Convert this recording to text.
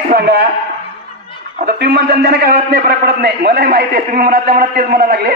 सांगा. आता तुम्ही म्हणता त्यांना काय होत नाही, फरक पडत नाही, मलाही माहिती आहे. तुम्ही मनातल्या मनात तेच म्हणा लागले.